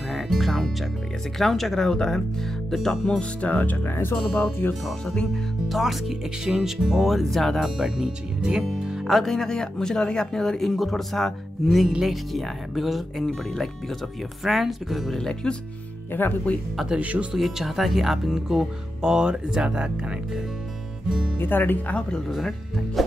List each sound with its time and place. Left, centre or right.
0.1 s speech: centre
3.2 s speech: left
5.3 s speech: centre
8.4 s speech: centre
9.0 s speech: centre
15.1 s speech: centre
16.1 s speech: left
17.0 s speech: right
17.3 s speech: centre
21.4 s speech: left
23.0 s music: centre